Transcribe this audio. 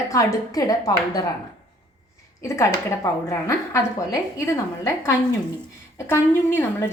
കടുക്കയുടെ പൗഡറാണ്. ഇത് കടുക്കയുടെ പൗഡറാണ്. അതുപോലെ ഇത് നമ്മളുടെ കഞ്ഞുണ്ണി. കഞ്ഞുണ്ണി നമ്മൾ